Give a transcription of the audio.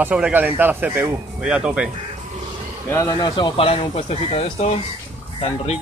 A sobrecalentar CPU, voy a tope. Mirad dónde nos hemos parado en un puestecito de estos, tan rico.